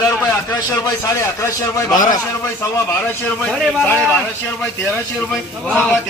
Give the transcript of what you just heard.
रुपये, 1100 रुपये, 1150 रुपये, 1200 रुपये, 1225 रुपये, 1250 रुपये, 1300 रुपये, सव्वा.